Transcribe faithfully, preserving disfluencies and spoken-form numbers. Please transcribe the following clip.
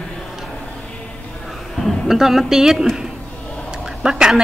បន្តមកទៀតបើករណី។